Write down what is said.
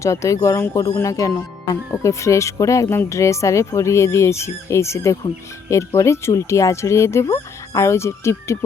যতই গরম করুক না কেন। ওকে ফ্রেশ করে একদম ড্রেসারে পরিয়ে দিয়েছি। এই যে দেখুন, এরপরে চুলটি আঁচড়িয়ে দেবো। আর ওই যে টিপ টিপ।